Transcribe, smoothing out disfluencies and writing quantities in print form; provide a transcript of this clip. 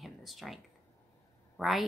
Him the strength, right?